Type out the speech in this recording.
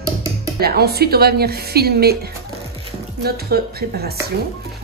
Voilà, ensuite, on va venir filmer notre préparation.